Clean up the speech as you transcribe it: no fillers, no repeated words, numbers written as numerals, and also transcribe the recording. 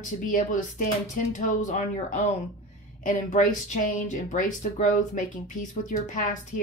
To be able to stand 10 toes on your own and embrace change, embrace the growth, making peace with your past here.